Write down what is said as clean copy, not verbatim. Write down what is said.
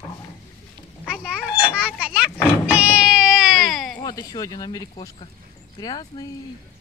Вот еще один америкошка. Грязный.